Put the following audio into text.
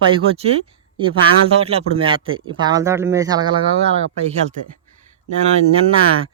పైకి వచ్చి ఈ పానాల తోటలు అప్పుడు మేస్తాయి. ఈ పానాల తోటలు మేసి అలగలగా అలాగ పైకి వెళ్తాయి. నేను నిన్న.